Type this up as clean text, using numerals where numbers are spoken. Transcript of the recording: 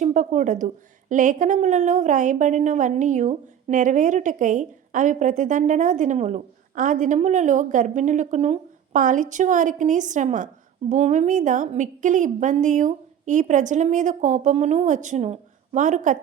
దూషింపకూడదు. లేఖనములలో వ్రాయబడినవన్నియు నెరవేరుటకై అవి ప్రతిదండనా దినములు. ఆ దినములలో గర్భిణులకును పాలిచ్చువారికిని శ్రమ. భూమి మీద మిక్కిలి ఇబ్బందియు ఈ ప్రజల మీద కోపమును వచ్చును. వారు.